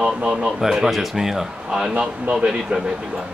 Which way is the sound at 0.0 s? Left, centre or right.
Right.